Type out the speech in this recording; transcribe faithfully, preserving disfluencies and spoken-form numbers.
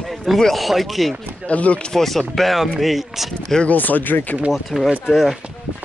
We went hiking and looked for some bear meat. Here goes our drinking water right there.